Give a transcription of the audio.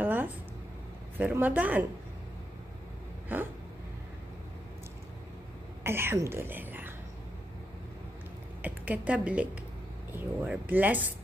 خلاص في رمضان، ها، الحمد لله اتكتب لك، you are blessed.